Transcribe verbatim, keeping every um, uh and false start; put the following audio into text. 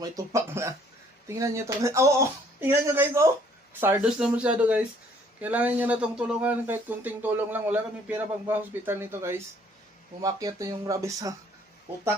May tupak na. Tingnan niyo to. Oo, oh, tingnan niyo guys, oh. Sardos na masyado guys. Kailangan niyo na tong tulungan kahit kunting tulong lang. Wala kami pera pang hospital nito guys. Umakyat na yung rabies sa utak.